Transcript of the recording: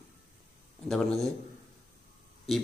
എന്താ പറഞ്ഞത്? ഈ